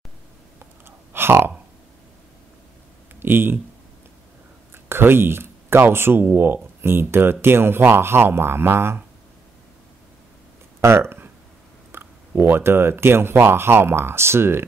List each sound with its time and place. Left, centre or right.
0.8 s a sound: right
3.2 s speech: right
4.8 s speech: right
10.8 s speech: right